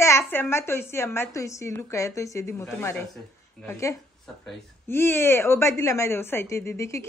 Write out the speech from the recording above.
আছে আম্মা তৈছি, আম্মা তৈছি, লুকায় তৈছি দিমু তোমারে। ওকে। সারপ্রাইজ। ইয়ে ও বাই দিলাম, এই সাইডে দি দেখি।